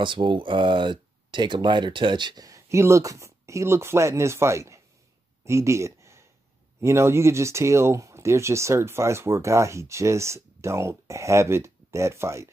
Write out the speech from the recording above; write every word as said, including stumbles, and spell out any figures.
Possible, uh, take a lighter touch. He looked, he looked flat in his fight. He did. You know, you could just tell there's just certain fights where, God, he just don't have it that fight.